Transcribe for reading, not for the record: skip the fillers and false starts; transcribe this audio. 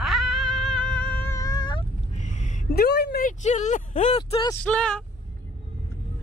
Doei met je Tesla.